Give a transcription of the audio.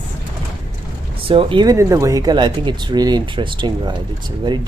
So even in the vehicle, I think it's really interesting ride. It's a very